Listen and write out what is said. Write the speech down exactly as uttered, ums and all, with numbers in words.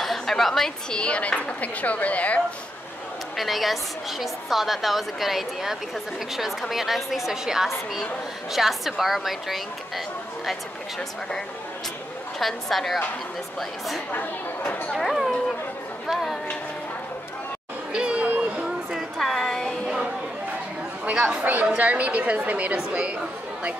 I brought my tea and I took a picture over there. And I guess she saw that that was a good idea because the picture was coming out nicely, so she asked me, she asked to borrow my drink, and I took pictures for her. Trendsetter up in this place. Alright, bye. Yay, bingsu time. We got free injeolmi because they made us wait like